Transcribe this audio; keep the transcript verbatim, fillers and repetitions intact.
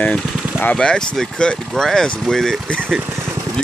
And I've actually cut the grass with it. If you